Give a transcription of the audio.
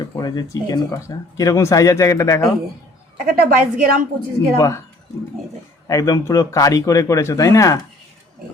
পড়েছে চিকেন কষা। কিরকম সাইজ আছে একটা দেখাও। এই যে, এক একটা 22 গ্রাম, 25 গ্রাম। বাহ, এই যে। একদম পুরো কারি করে করেছো, তাই না?